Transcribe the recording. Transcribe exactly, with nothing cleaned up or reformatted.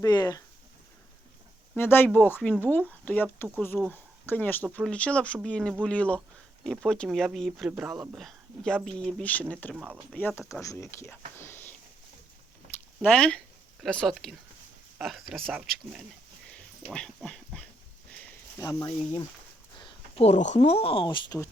Би, не дай Бог, він був, то я б ту козу, звісно, пролічила б, щоб їй не боліло, і потім я б її прибрала би. Я б її більше не тримала би. Я так кажу, як є. Да? Красоткін. Ах, красавчик в мене. Ой, ой, ой. Я маю їм порохно ось тут.